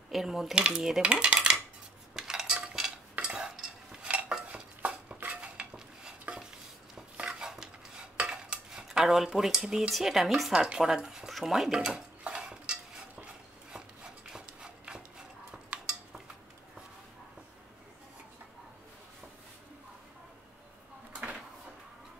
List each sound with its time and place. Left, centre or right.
0.1 s speech: centre
1.0 s cutlery: right
3.2 s stir: centre
7.2 s dishes: centre
8.3 s cutlery: centre
10.5 s speech: centre
11.2 s dishes: centre
13.7 s a sound: centre
15.7 s cutlery: right
21.1 s drawer open or close: right